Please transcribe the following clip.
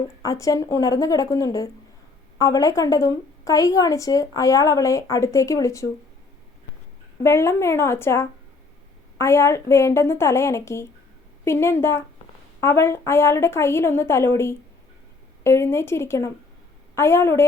അച്ഛൻ ഉണർന്നു കിടക്കുന്നുണ്ട്. അവളെ കണ്ടതും കൈ കാണിച്ച് അയാൾ അവളെ അടുത്തേക്ക് വിളിച്ചു. വെള്ളം വേണോ അച്ഛാ? അയാൾ വേണ്ടെന്ന് തലയനക്കി. പിന്നെന്താ? അവൾ അയാളുടെ കയ്യിലൊന്ന് തലോടി. എഴുന്നേറ്റിരിക്കണം. അയാളുടെ.